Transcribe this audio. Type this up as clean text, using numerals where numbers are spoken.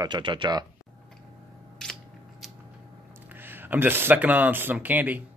Cha cha cha cha. I'm just sucking on some candy.